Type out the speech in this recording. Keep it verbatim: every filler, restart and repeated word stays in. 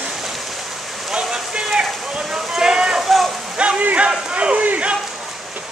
Help! Help! Help! Help!